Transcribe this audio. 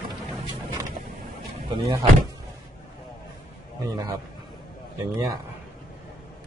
ตัวนี้นะครับ นี่นะครับ อย่างเงี้ย